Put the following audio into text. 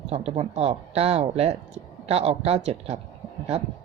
2ตัวบนออก 9 และ 9 ออก 97 ครับนะครับ